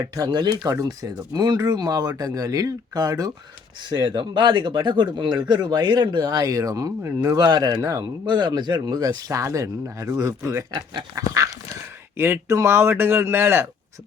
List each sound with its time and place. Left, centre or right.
0.0 s speech: right
0.3 s speech: right
3.8 s speech: right
8.3 s speech: right
12.1 s speech: right